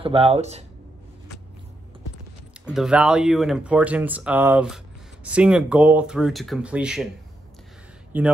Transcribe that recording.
About the value and importance of seeing a goal through to completion.